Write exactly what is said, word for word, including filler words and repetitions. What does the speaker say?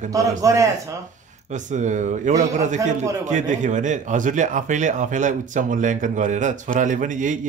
तर गरेछ। बस एउटा कुरा चाहिँ के के देखेँ भने हजुरले आफैले आफैलाई उच्च मूल्याङ्कन गरेर छोराले पनि यही।